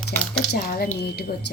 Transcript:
చేస్తే చాలా నీట్గా వచ్చేస్తుంది.